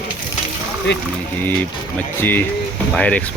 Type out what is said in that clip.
आणि ही मच्छी बाहेर एक्सपोर्ट.